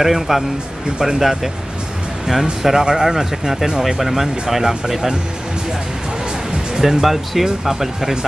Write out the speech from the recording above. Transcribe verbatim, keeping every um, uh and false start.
Pero yung cam, yung pa rin dati. Yan, sa rocker arm, na-check natin, okay pa naman, hindi pa kailangan palitan. Then valve seal, papalit na rin tayo.